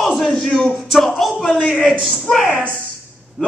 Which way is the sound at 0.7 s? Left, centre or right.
Centre.